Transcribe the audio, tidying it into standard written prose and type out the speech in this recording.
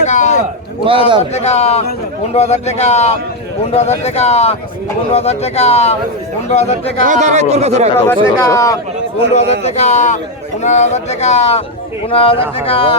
টাকা, 15,000 টাকা, 15,000 টাকা, 15,000 টাকা, 15,000 টাকা, 15,000 টাকা, 15,000 টাকা, 15,000 টাকা, 15,000 টাকা, 15,000 টাকা।